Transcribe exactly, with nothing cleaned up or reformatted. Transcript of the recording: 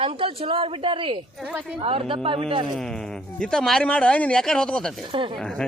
Uncle ಚಲೋ ಆಗ್ಬಿಟ್ಟಾರ್ರಿ, ಅವ್ರ ದಪ್ಪ ಆಗ್ಬಿಟ್ಟಾರ್ರಿ. ಇತ್ತ ಮಾರಿ ಮಾಡ, ನೀನ್ ಯಾಕಡೆ ಹೊತ್ಕೋತತಿ.